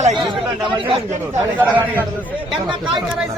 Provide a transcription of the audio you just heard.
त्यांना काय करायचं?